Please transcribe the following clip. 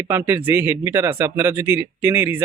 পাম্পটির যে হেডমিটার আছে, আপনারা যদি টেনে।